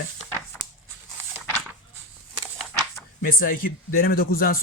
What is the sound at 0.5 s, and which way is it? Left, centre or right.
Biting, centre.